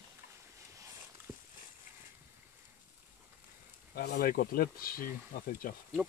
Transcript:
Ăla e cotlet și asta e ceafă. Nu.